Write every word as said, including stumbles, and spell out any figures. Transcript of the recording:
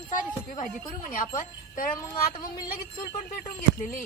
साधी सोपी भाजी करू म्हणे आपण. तर मग आता मम्मी लगेच चूल पण पेटवून घेतलेली.